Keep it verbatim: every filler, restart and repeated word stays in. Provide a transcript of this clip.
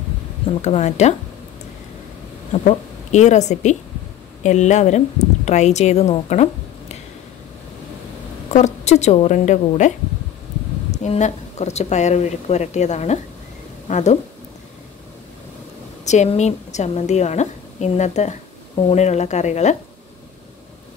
നമുക്ക് മാറ്റാം. അപ്പോൾ ഈ റെസിപ്പി എല്ലാവരും ട്രൈ ചെയ്ത് നോക്കണം. കുറച്ച് ചോറിന്റെ കൂടെ ഇന്ന് കുറച്ച് പയർ വിഴുക്ക് പുരട്ടിയതാണ്, അതും ചെമ്മീൻ ചമ്മന്തിയുമാണ് ഇന്നത്തെ ഊണിനുള്ള കറികൾ.